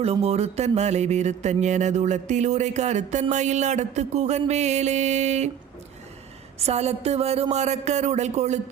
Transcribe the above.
ஒருத்தன் மலை விருத்தன் எனதுளத்தில் உரை கருத்தன் மயில் நடத்து குகன் வேலே. சலத்து வரும் அரக்கருடல் கொழுத்து.